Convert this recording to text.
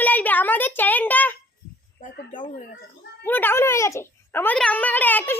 চলে আসবে। আমাদের চ্যানেলটা খুব ডাউন হয়ে গেছে, পুরো ডাউন হয়ে গেছে। আমাদের আম্মাগাড়ে এত।